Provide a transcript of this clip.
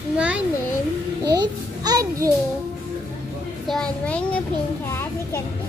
My name is Aju. So I'm wearing a pink hat because